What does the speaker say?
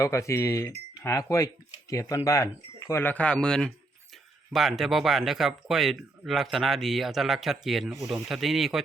เราก็สิหาควายเกียรติบ้านๆควายราคาหมื่น บ้านแต่บ่บ้านนะครับควายลักษณะดีอัตลักษณ์ชัดเจนอุดมทัศนีควาย